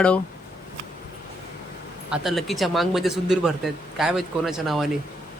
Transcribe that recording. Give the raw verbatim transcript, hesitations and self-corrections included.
आता लकीच्या मांगमध्ये सुंदूर भरतायत, काय माहित कोणाच्या नावाने.